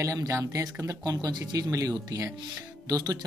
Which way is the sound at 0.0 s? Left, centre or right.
Right.